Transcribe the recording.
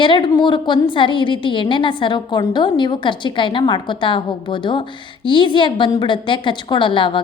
2-3ಕ್ಕೊಂದು ಸಾರಿ ಈ ರೀತಿ ಎಣ್ಣೆನ ಸರಕೊಂಡು ನೀವು ಕರ್ಜಿಕಾಯಿನ ಮಾಡ್ಕೋತಾ ಹೋಗ್ಬೋದು. ಈಸಿಯಾಗಿ ಬಂದ್ಬಿಡುತ್ತೆ, ಕಚ್ಕೊಳ್ಳಲ್ಲ ಅವಾಗ.